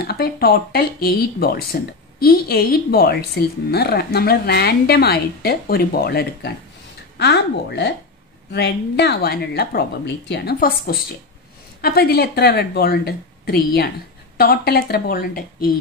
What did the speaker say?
അപ്പോൾ total 8 balls ഉണ്ട്. ഈ 8 ബോൾസിൽ നിന്ന് നമ്മൾ റാൻഡമായിട്ട് ഒരു ബോൾ എടുക്കുകയാണ്. ആ ബോള് റെഡ് ആവാനുള്ള പ്രോബബിലിറ്റിയാണ് ഫസ്റ്റ് ക്വസ്റ്റ്യൻ. അപ്പോൾ ഇതിൽ എത്ര റെഡ് ബോൾ ഉണ്ട്? 3 ആണ്. ടോട്ടൽ എത്ര ബോൾ ഉണ്ട്?